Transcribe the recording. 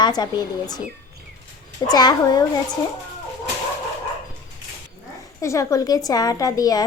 চাপিয়ে দিয়েছি। তো চা হয়েও গেছে। তো সকলকে চাটা দিয়ে।